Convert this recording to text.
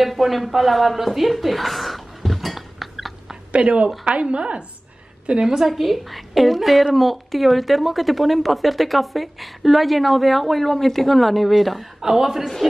Ponen para lavar los dientes. Pero hay más. Tenemos aquí el termo, tío, el termo que te ponen para hacerte café, lo ha llenado de agua y lo ha metido en la nevera. Agua fresquita.